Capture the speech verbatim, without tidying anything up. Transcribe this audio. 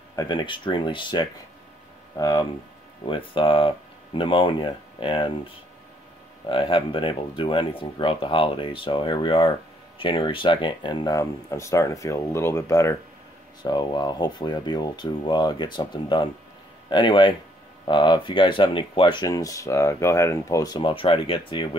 I've been extremely sick um, with uh, pneumonia, and I haven't been able to do anything throughout the holidays. So here we are, January second, and um, I'm starting to feel a little bit better. So uh, hopefully I'll be able to uh, get something done. Anyway, uh, if you guys have any questions, uh, go ahead and post them. I'll try to get to you.